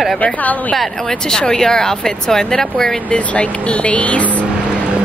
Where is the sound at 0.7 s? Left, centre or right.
Centre.